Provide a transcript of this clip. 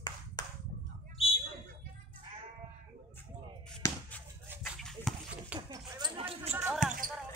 Satu orang, satu orang.